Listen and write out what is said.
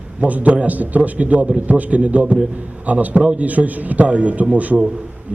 Можуть донести трошки добре, трошки недобре, а насправді щось втаю, тому що.